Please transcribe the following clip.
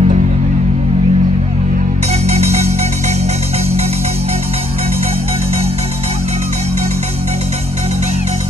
(no speech)